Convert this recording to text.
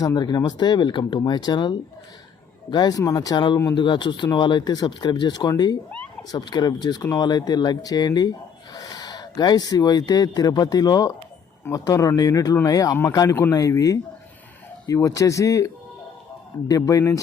అందరికీ నమస్తే, welcome to my channel. Guys, మన ఛానల్ ముందుగా చూస్తున్న వాళ్ళైతే సబ్స్క్రైబ్ చేసుకోండి. సబ్స్క్రైబ్ చేసుకున్న వాళ్ళైతే లైక్ చేయండి. గాయస్, ఇవైతే తిరుపతిలో మొత్తం 2 యూనిట్లు ఉన్నాయి, అమ్మకానికి ఉన్నాయి ఇవి. ఇవి వచ్చేసి 70 నుంచి